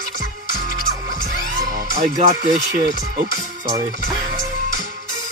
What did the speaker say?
I got this shit. Oops, sorry.